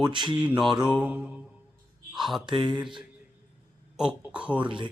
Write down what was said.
কচি নরম হাতের অক্ষর।